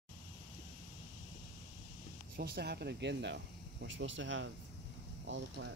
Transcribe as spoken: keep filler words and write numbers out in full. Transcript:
It's supposed to happen again though. We're supposed to have all the plants.